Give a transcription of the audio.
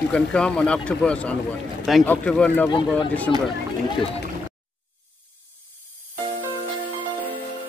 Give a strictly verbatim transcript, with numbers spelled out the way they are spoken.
You can come on October onward. Thank you. October, November, December. Thank you.